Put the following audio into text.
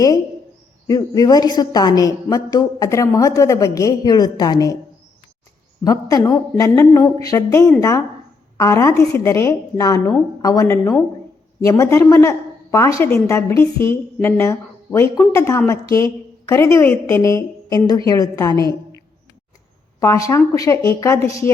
ವಿವರಿಸುತ್ತಾನೆ ಮತ್ತು ಅದರ ಮಹತ್ವದ ಬಗ್ಗೆ ಹೇಳುತ್ತಾನೆ. ಭಕ್ತನು ನನ್ನನ್ನು ಶ್ರದ್ಧೆಯಿಂದ ಆರಾಧಿಸಿದರೆ ನಾನು ಅವನನ್ನು ಯಮಧರ್ಮನ ಪಾಶದಿಂದ ಬಿಡಿಸಿ ನನ್ನ ವೈಕುಂಠಧಾಮಕ್ಕೆ ಕರೆದೊಯ್ಯುತ್ತೇನೆ ಎಂದು ಹೇಳುತ್ತಾನೆ. ಪಾಶಾಂಕುಶ ಏಕಾದಶಿಯ.